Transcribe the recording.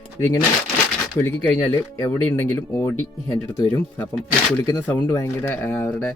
ഇതിങ്ങനെ കുലുക്കി കഴിഞ്ഞാൽ എവിടെ ഉണ്ടെങ്കിലും ഓടി എന്റെ അടുത്ത് വരും. അപ്പം ഈ കുലുക്കുന്ന സൗണ്ട് ഭയങ്കര അവരുടെ